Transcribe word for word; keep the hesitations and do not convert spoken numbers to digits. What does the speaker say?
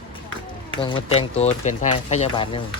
เบิ่งมันแต่งตัวเป็นพยาบาลเนี่ย